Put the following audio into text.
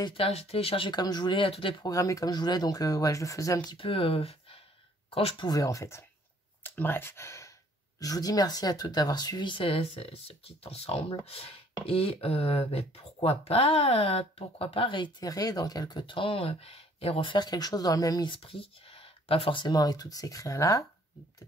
Télécharger comme je voulais, à toutes les programmer comme je voulais. Donc, ouais, je le faisais un petit peu quand je pouvais, en fait. Bref, je vous dis merci à toutes d'avoir suivi ce petit ensemble. Et ben, pourquoi pas réitérer dans quelques temps et refaire quelque chose dans le même esprit. Pas forcément avec toutes ces créas-là.